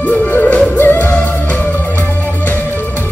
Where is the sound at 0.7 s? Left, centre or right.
Left.